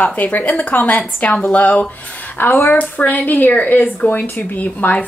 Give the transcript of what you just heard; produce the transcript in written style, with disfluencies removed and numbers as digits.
Favorite in the comments down below. Our friend here is going to be my